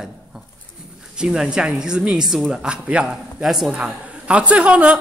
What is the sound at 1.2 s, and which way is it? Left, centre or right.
Speech, centre.